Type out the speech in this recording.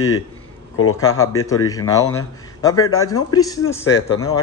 Colocar a rabeta original, né? Na verdade não precisa seta, né? Eu